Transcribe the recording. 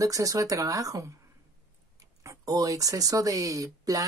Exceso de trabajo o exceso de planes.